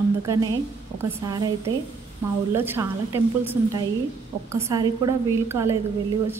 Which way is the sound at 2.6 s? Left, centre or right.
Centre.